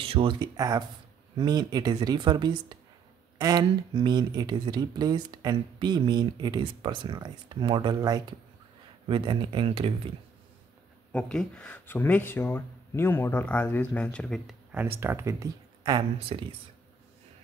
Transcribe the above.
Shows the F mean it is refurbished, N mean it is replaced, and P mean it is personalized model like with an engraving. Okay, so make sure new model always mention with and start with the M series.